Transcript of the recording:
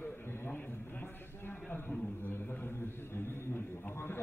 Gagnant du Mexicain à Toulouse, la famille aussi de Lilier. Enfin,